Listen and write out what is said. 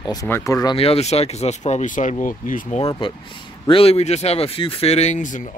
Also might put it on the other side because that's probably the side we'll use more, but really we just have a few fittings and